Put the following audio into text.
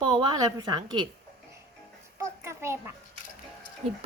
ปว่าอะไรภาษาอังกฤษ ปกกาแฟบะ ฮิป